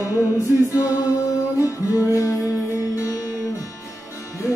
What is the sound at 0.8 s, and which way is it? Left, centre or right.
Music, left.